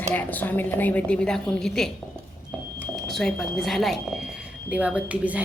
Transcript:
झालाय. आता स्वामींना नैवेद्य बी दाखवून घेते. स्वयंपाक बी झालाय, दिवाबत्ती बी झाली.